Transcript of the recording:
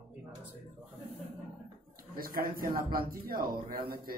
Y nada, seguir trabajando. ¿Ves carencia en la plantilla o realmente?